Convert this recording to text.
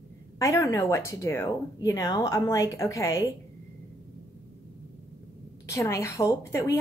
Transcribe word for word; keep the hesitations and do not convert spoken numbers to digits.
I don't know what to do, you know? I'm like, okay, can I hope that we